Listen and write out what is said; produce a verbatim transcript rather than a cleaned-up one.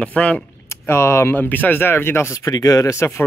The front. Um, and besides that, everything else is pretty good, except for